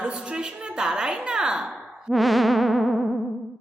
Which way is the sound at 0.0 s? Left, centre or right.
Right.